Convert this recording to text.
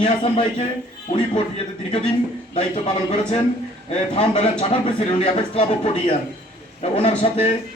হাসান ভাইকে, উনি পটিয়াতে দীর্ঘদিন দায়িত্ব পালন করেছেন, founder charter president উনি apex club of পটিয়ার। ওনার সাথে।